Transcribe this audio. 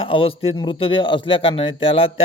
अवस्थेत मृतदेह असल्याकारणाने त्याला त्या.